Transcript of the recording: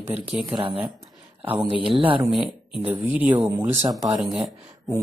பேர் கேட்குறாங்க. அவங்க எல்லாருமே இந்த வீடியோவை முழுசாக பாருங்கள்.